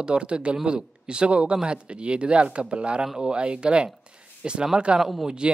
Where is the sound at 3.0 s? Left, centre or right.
Centre.